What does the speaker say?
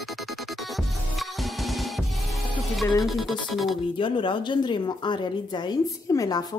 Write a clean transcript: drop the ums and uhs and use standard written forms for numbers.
A tutti, benvenuti in questo nuovo video. Allora, oggi andremo a realizzare insieme la